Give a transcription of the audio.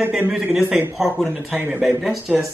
Take that music and just say Parkwood Entertainment, baby. That's just